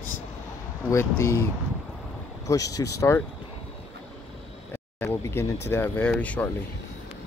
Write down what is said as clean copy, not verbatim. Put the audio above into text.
With the push to start. And we'll be getting into that very shortly.